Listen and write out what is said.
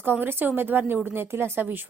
काँग्रेसचे उमेदवार निवडून येतील असा विश्वास.